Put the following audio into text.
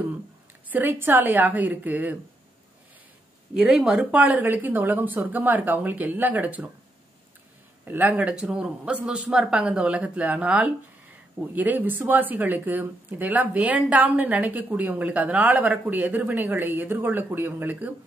சிறைச்சாலையாக இருக்கு. இறை மறுப்பாளர்களுக்கு இந்த உலகம் சொர்க்கமா இருக்கு. அவங்களுக்கு எல்லாம் கிடைச்சிரும், எல்லாம் கிடைச்சிரும், ரொம்ப சந்தோஷமா இருப்பாங்க இந்த உலகத்துல. ஆனால் இறை விசுவாசிகளுக்கு, இதெல்லாம் வேண்டாம்னு நினைக்கக்கூடியவங்களுக்கு, அதனால வரக்கூடிய எதிர்வினைகளை எதிர்கொள்ளக்கூடியவங்களுக்கு.